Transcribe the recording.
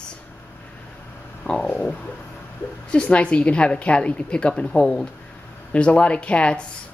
Oh, it's just nice that you can have a cat that you can pick up and hold. There's a lot of cats.